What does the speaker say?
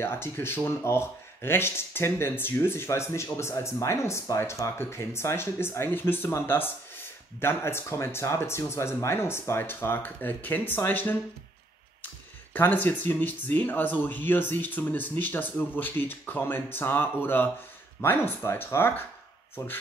Der Artikel schon auch recht tendenziös. Ich weiß nicht, ob es als Meinungsbeitrag gekennzeichnet ist. Eigentlich müsste man das dann als Kommentar bzw. Meinungsbeitrag kennzeichnen. Kann es jetzt hier nicht sehen. Also hier sehe ich zumindest nicht, dass irgendwo steht Kommentar oder Meinungsbeitrag von